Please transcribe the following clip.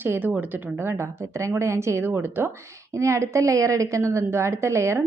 ചെയ്ത് കൊടുത്തിട്ടുണ്ട് കേട്ടോ. അപ്പോൾ ഇത്രയും കൂടെ ഞാൻ ചെയ്ത് കൊടുത്തു. ഇനി അടുത്ത ലെയർ എടുക്കുന്നത് എന്തോ, അടുത്ത ലെയർ.